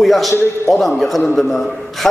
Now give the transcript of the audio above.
Yaxshilik odamga qilindimi?